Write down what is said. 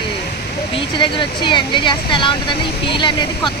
Beach దగ్గర వచ్చి enjoy చేస్తే ఎలా ఉంటుందండి, ఈ ఫీల్ అనేది కొత్త.